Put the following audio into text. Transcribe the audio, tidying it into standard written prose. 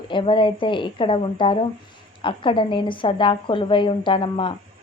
ఎవరైతే ఇక్కడ ఉంటారో అక్కడ నేను సదా కొలువై ఉంటానమ్మా.